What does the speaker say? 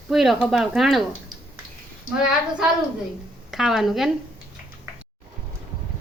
પૂરો ખબાવ ઘાણવો. મારે આ તો ચાલુ જ. ખાવાનું કે ને?